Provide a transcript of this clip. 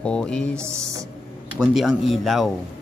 Ko is kundi ang ilaw.